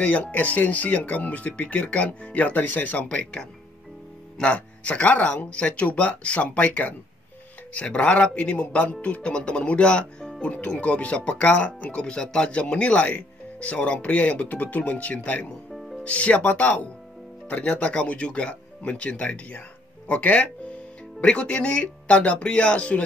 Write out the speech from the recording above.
Yang esensi yang kamu mesti pikirkan yang tadi saya sampaikan. Nah, sekarang saya coba sampaikan. Saya berharap ini membantu teman-teman muda untuk engkau bisa peka, engkau bisa tajam menilai seorang pria yang betul-betul mencintaimu. Siapa tahu ternyata kamu juga mencintai dia. Oke? Berikut ini tanda pria sudah